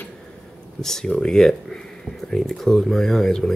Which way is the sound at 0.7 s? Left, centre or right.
Centre.